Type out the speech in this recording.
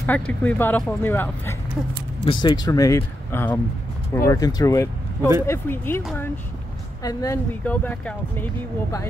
Practically bought a whole new outfit. Mistakes were made. We're working through it. But if we eat lunch and then we go back out, maybe we'll buy